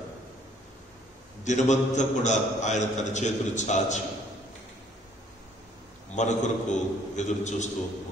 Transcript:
దినమంతా కూడా ఆయన తన చేతులు చాచి మన కొరకు ఎదురు చూస్తూ.